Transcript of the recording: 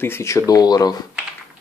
1000 долларов.